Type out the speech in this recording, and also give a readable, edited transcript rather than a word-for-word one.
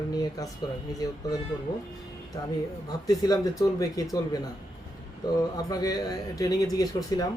নিয়ে কাজ করার, নিজে উৎপাদন করব। তা আমি ভাবতেছিলাম যে চলবে কি চলবে না। তো আপনাকে ট্রেনিংয়ে জিজ্ঞেস করছিলাম।